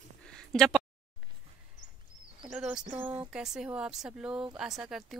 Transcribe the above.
जब हेलो दोस्तों, कैसे हो आप सब लोग। आशा करती हूँ।